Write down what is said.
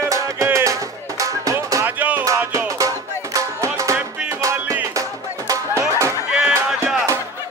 रह गए? ओ आ जाओ आ जाओ, ओ जेपी वाली, ओ अगे आ जा।